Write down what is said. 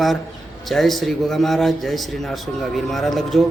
જય શ્રી ગોગા મહારાજ, જય શ્રી નરસંગા વીર મહારાજ લખજો.